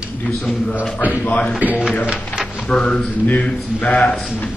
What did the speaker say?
Do some of the archaeological. We have birds and newts and bats and